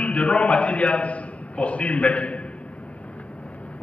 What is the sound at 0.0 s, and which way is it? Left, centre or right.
A man's voice, left.